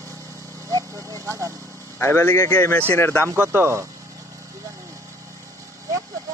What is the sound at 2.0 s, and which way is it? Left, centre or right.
Speech, left.